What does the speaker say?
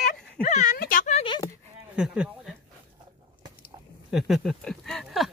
Nó chọc nó kìa.